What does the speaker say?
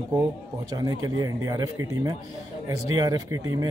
को पहुंचाने के लिए एनडीआरएफ की टीमें, एसडीआरएफ की टीमें।